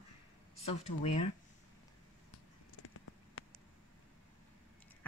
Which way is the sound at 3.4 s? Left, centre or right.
Left.